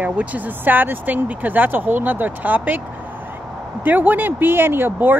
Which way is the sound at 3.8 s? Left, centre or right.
Right.